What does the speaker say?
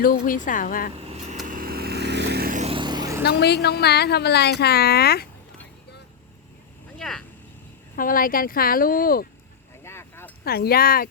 ลูกพี่สาวค่ะ น้องมิกน้องม้าทำอะไรคะ ทำอะไรกันคะลูก ถางหญ้าครับ ถังยาก